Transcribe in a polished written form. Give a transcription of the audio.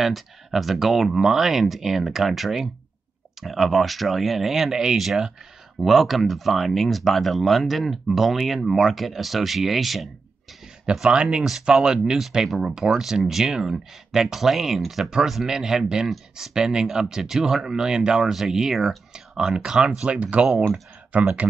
Of the gold mined in the country of Australia and Asia, welcomed the findings by the London Bullion Market Association. The findings followed newspaper reports in June that claimed the Perth Mint had been spending up to $200 million a year on conflict gold from a